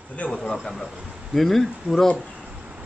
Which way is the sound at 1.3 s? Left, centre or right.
Centre.